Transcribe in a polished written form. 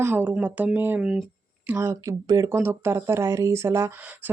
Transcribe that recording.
ಅವರು ಮತ್ತೊಮ್ಮೆ ಬೇಡ್ಕೊಂಡು ಹೋಗ್ತಾರಂತ ರಾಯರೇ ಈ ಸಲ.